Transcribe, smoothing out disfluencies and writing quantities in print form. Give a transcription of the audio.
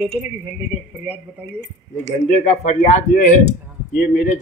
ना कि झंडे की फरियाद बताइए। ये झंडे का फरियाद ये है, ये मेरे।